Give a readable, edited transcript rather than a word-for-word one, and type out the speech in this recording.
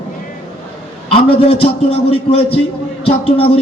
আমরা যারা ছাত্র নাগরিক রয়েছি, ছাত্র নাগরিক।